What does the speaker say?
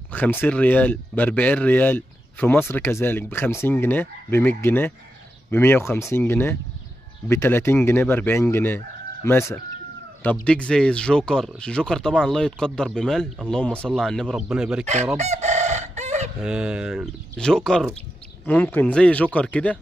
ب50 ريال، ب40 ريال. في مصر كذلك ب50 جنيه، ب100 جنيه، ب150 جنيه، ب30 جنيه، ب40 جنيه مثلا. طب ديك زي الجوكر، الجوكر طبعا لا يتقدر بمال، اللهم صل على النبي، ربنا يبارك فيه يا رب. جوكر ممكن زي جوكر كده.